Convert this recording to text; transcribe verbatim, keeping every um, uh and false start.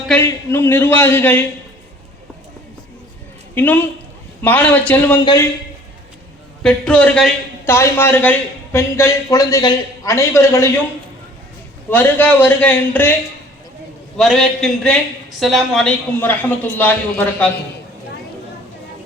மக்கள், இன்னும் நிர்வாகிகள், இன்னும் மாணவ செல்வங்கள், பெற்றோர்கள், தாய்மார்கள், பெண்கள், குழந்தைகள் அனைவர்களையும் வருக வருக என்று வரவேற்கின்றேன். அஸ்ஸலாமு அலைக்கும் வரஹ்மத்துல்லாஹி வபரகாத்துஹு.